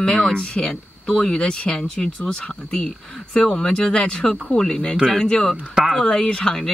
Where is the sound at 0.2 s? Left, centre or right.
Centre.